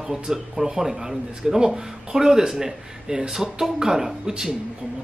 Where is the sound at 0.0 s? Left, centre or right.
Centre.